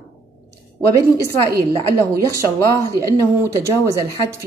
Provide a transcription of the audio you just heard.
وبني إسرائيل لعله يخشى الله لأنه تجاوز الحد في.